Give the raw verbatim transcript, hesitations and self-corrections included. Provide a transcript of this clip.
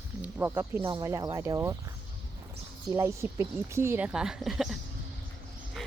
บอกกับพี่น้องไว้แล้วว่าเดี๋ยว สิไล่คลิปเป็น อี พี นะคะ